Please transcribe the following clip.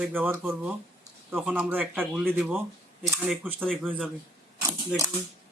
ব্যবহার করব, তখন আমরা একটা গুল্লি দেব, এখানে 21 তারিখ হয়ে যাবে। দেখুন।